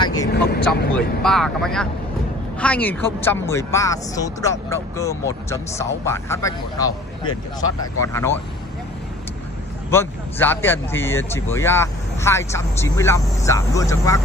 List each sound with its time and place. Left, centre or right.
0.0 s vehicle: centre
0.3 s vehicle: left
1.2 s speech: centre
8.1 s speech: centre
9.8 s speech: centre